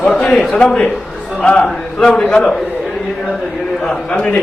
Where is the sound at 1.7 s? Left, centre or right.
Centre.